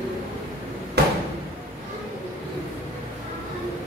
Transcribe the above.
(no speech)